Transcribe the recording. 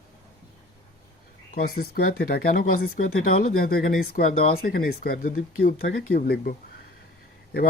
Cos square theta. কেন cos square theta হলো? যেহেতু এখানে স্কোয়ার দেওয়া আছে, এখানে স্কোয়ার, যদি কিউব থাকে কিউব লিখবো। এবার।